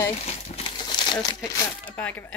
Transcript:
I also picked up a bag of